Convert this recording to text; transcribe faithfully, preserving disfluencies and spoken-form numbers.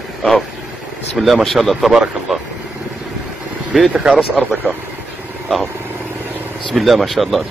اهو. بسم الله ما شاء الله تبارك الله. بيتك على راس أرضك اهو اهو. بسم الله ما شاء الله.